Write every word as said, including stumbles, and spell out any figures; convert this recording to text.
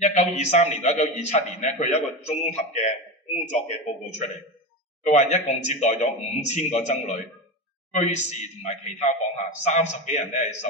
一九二三年到一九二七年咧，佢有一個綜合嘅工作嘅報告出嚟。佢話一共接待咗五千個僧侶、居士同埋其他訪客，三十幾人咧係受。